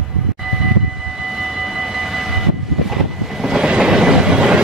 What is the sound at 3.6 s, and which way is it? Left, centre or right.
Train, right.